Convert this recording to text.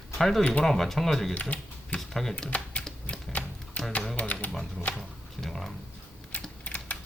칼도 이거랑 마찬가지겠죠? 비슷하겠죠? 이렇게 칼도 해가지고 만들어서 진행을 합니다.